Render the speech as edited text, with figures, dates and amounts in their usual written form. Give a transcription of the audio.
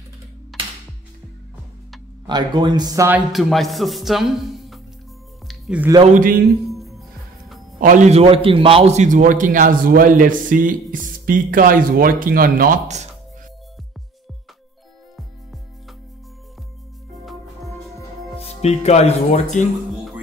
I go inside to my system. It's loading. All is working. Mouse is working as well. Let's see speaker is working or not. Speaker is working.